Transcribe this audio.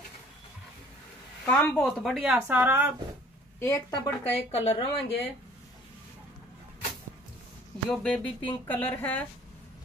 काम बहुत बढ़िया सारा, एक तै बढ़ के एक कलर रहेंगे। यो baby pink colour है।